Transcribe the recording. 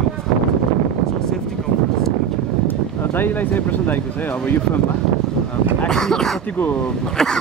अवस्था हुन्छ। So safety comes first. दाइलाई चाहिँ, प्रशान्त दाईको चाहिँ अब यो फिल्ममा एक्सन कतिको?